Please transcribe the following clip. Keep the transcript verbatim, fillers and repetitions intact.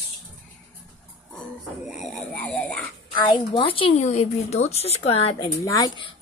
I'm watching you if you don't subscribe and like.